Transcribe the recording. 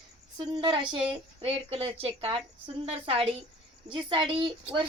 सुंदर असे रेड कलरचे काठ, सुंदर साडी, जी साडी.